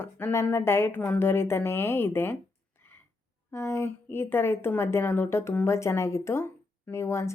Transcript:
ನನ್ನ ಡಯಟ್ ಮುಂದುವರಿತಾನೇ ಇದೆ. ಈ ಥರ ಇತ್ತು ಮಧ್ಯಾಹ್ನದ ಊಟ, ತುಂಬ ಚೆನ್ನಾಗಿತ್ತು. ನೀವು ಒಂದು.